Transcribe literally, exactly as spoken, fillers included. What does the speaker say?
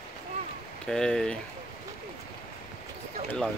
Ok. Cái lò.